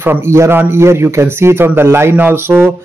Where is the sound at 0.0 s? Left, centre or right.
Right.